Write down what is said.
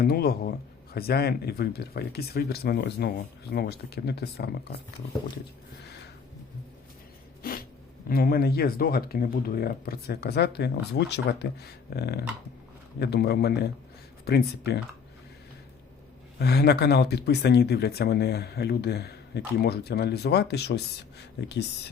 Минулого, хазяїн і вибір. Якийсь вибір з минулого. Знову ж таки, не те саме карти виходять. Ну, у мене є здогадки, не буду я про це казати, озвучувати. Я думаю, у мене, в принципі, на канал підписані і дивляться мене люди, які можуть аналізувати щось, якісь.